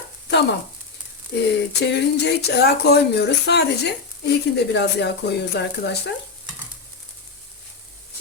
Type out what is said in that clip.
Tamam. Çevirince hiç yağ koymuyoruz. Sadece ilkinde biraz yağ koyuyoruz arkadaşlar.